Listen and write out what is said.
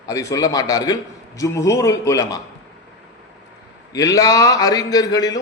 அதை சொல்ல மாட்டார்கள். ஜும்ஹூருல் உலமா, எல்லா அறிஞர்களிலும்.